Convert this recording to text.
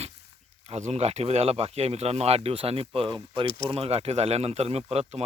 अजून गाठी द्यायला बाकी आहे मित्रांनो. 8 दिवसांनी परिपूर्ण गाठी झाल्यानंतर मी परत तुम्हाला.